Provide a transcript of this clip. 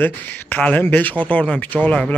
Qalin 5 qatordan pichoqlar bilan.